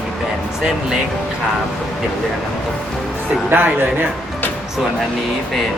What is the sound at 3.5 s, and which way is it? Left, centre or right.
Speech, right.